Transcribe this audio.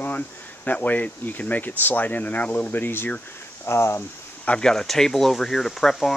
On. That way you can make it slide in and out a little bit easier. I've got a table over here to prep on.